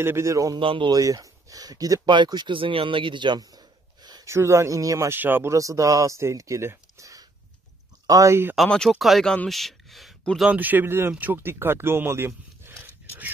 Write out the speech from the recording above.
Gelebilir ondan dolayı. Gidip baykuş kızın yanına gideceğim. Şuradan ineyim aşağı. Burası daha az tehlikeli. Ay ama çok kayganmış. Buradan düşebilirim. Çok dikkatli olmalıyım.